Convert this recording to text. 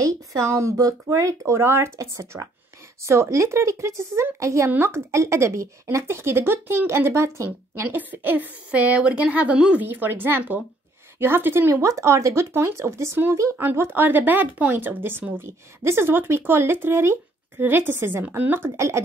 Film, book, work or art, etc. So literary criticism هي النقد الأدبي، إنك تحكي the good thing and the bad thing. يعني if we're gonna have a movie, for example, you have to tell me what are the good points of this movie and what are the bad points of this movie. This is what we call literary criticism، النقد الأدبي.